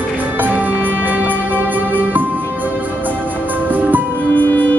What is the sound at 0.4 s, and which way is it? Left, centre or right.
Music, right.